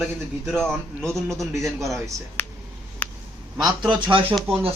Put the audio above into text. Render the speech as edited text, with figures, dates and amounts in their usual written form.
কিন্তু ভিতরে নতুন নতুন ডিজাইন করা হয়েছে। মাত্র 650।